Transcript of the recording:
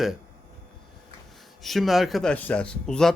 Şimdi arkadaşlar uzat.